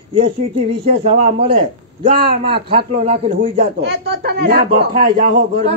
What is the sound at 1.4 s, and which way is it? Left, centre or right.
A woman's voice, right.